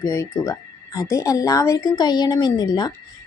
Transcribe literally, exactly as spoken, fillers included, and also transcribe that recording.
ഉപയോഗിക്കുക. അത് എല്ലാവർക്കും കഴിയണമെന്നില്ല.